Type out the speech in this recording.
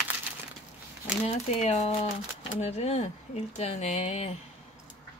안녕하세요. 오늘은 일전에.